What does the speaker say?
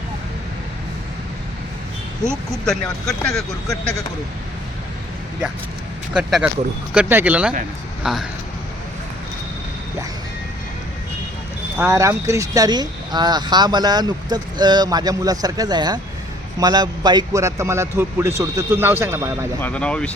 खूप खूप धन्यवाद. कट नका करू, कट नका करू, द्या. कट नका करू. कट नाही केलं ना? हां, या. रामकृष्णारी. हा मला नुकतंच माझ्या मुलासारखाच आहे. हा मला बाईकवर आता मला थोडं पुढे सोडतो. तू नाव सांग ना बाळा माझ्या. माझं नाव.